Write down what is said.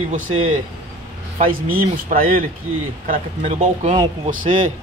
Você faz mimos pra ele, que o cara quer comer no balcão com você.